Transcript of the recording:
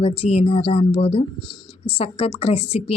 ಬಜ್ಜಿ ಏನಾರ ಅನ್ಬೋದು. ಸಖತ್ ಕ್ರಿಸ್ಪಿ.